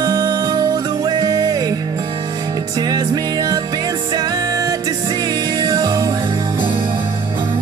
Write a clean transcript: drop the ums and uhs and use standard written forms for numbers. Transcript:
The way it tears me up inside to see you.